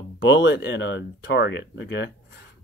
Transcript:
Bullet and a target, okay?